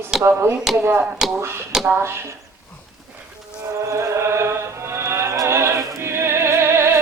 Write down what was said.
Збавителя душ наших.